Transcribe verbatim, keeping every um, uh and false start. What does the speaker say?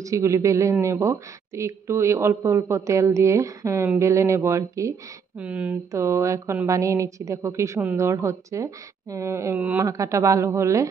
লুচিগুলি বেলে নেব। তো একটু অল্প অল্প তেল দিয়ে বেলে নেব আর কি। তো এখন বানিয়ে নিচ্ছি, দেখো কি সুন্দর হচ্ছে। মাখাটা ভালো হলে।